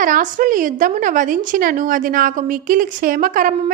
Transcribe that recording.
రాష్ట్రులు యుద్ధమున వధించినను అది నాకు మిక్కిలి క్షేమకరము.